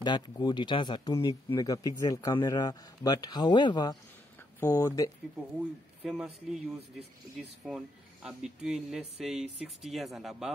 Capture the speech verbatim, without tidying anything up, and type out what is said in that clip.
That good. It has a two megapixel camera, but however, for the people who famously use this this phone are between, let's say, sixty years and above.